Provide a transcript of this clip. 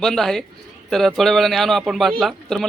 बंद आहे, तर थोड्या वेळाने आणू आपण बाटला. तर मला.